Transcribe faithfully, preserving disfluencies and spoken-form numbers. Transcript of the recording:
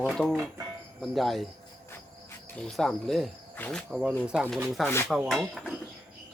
เราต้องบรรยาย ลงสามเลยเอาเอาว่าลงสามก็ลงสามมันเข้าเอา